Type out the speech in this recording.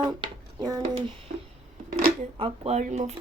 Yani akvaryuma.